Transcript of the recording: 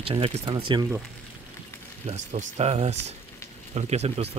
Ya que están haciendo las tostadas. Por aquí hacen tostadas.